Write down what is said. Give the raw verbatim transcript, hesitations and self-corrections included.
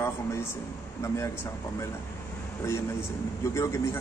Me dice una amiga que se llama Pamela Reyes, me dice, yo quiero que mi hija